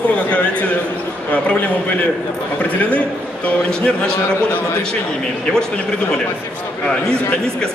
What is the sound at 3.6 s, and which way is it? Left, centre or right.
Speech, centre.